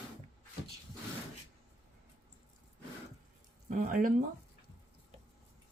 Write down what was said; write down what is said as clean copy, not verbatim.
응, 얼른 먹.